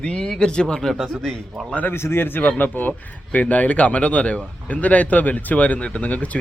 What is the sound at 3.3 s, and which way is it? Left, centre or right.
Speech, left.